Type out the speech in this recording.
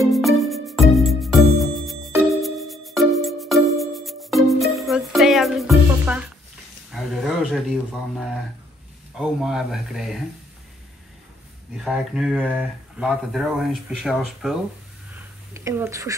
Wat ben je aan het doen, papa? Nou, de rozen die we van oma hebben gekregen, die ga ik nu laten drogen in een speciaal spul. En wat voor